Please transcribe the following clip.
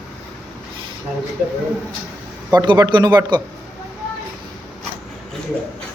పట్టుకో పట్టుకో, నువ్వు పట్టుకో.